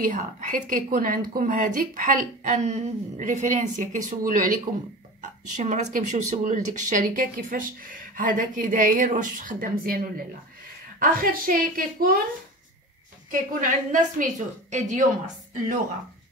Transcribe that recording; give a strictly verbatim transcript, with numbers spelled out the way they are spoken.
فيها، حيت كيكون عندكم هذيك بحال une referencia، كيسولوا عليكم شي مرات، كيمشيو يسولوا لديك الشركة كيفاش هذا كي داير، واش خدام مزيان ولا لا. آخر شيء كيكون كيكون عندنا سميتو idiomas، اللغة.